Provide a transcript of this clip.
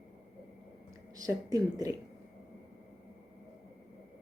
சக்தி முத்திரை.